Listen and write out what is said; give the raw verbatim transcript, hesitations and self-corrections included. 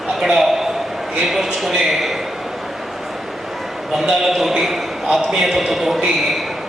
అక్కడ ఏర్పరచుకునే బంధాలతోటి, ఆత్మీయతతోటి.